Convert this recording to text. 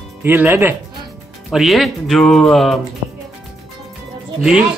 ये लेड है। और ये जो लीव्स।